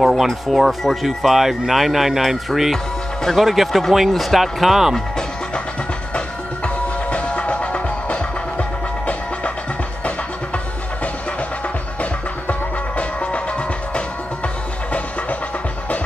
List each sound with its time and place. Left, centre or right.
0.0 s speech: centre
2.7 s music: centre
3.4 s speech: centre
6.1 s music: left
12.0 s music: left